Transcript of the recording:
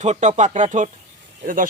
ঠোঁটটাও পাকড়া ঠোঁট, এটা।